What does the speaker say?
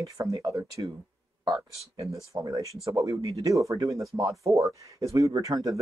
From the other two arcs in this formulation. So what we would need to do if we're doing this mod 4 is we would return to